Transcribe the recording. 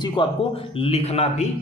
को आपको लिखना भी।